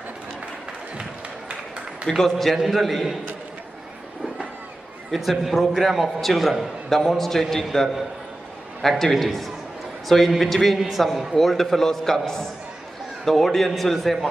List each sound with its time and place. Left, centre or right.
2.0 s a man's voice: centre
5.1 s a man's voice: centre